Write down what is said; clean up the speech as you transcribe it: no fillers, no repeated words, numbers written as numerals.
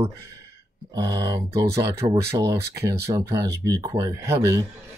Those October sell-offs can sometimes be quite heavy.